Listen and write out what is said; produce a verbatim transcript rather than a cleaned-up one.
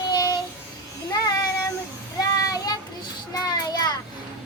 ಜ್ಞಾನಮುದ್ರಾಯ ಕೃಷ್ಣಾಯ.